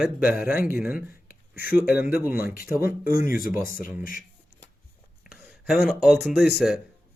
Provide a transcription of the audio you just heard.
Behrengi'nin şu elimde bulunan kitabın ön yüzü bastırılmış. Hemen altında ise